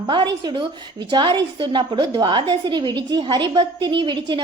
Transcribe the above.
అంబరీషుడు విచారిస్తున్నప్పుడు ద్వాదశిని విడిచి హరిభక్తిని విడిచిన